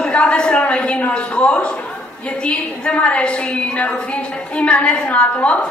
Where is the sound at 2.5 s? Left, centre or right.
Centre.